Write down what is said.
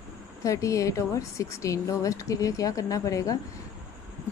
38 over 16। Lowest के लिए क्या करना पड़ेगा?